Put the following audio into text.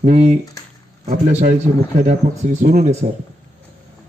मी आपल्या शाळेचे मुख्याध्यापक श्री सोनवणे सर.